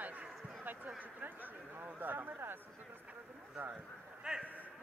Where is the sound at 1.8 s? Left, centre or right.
Right.